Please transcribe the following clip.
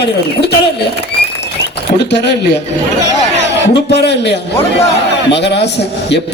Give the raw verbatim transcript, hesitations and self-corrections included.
கொடுத்தாரா இல்லையா? கொடுத்தாரா இல்லையா? கொடுப்பாரா இல்லையா? மகராசன்.